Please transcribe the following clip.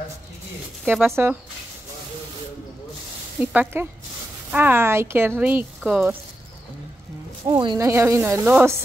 ¿Qué pasó? ¿Y para qué? Ay, qué ricos. Uy, no, ya vino el oso.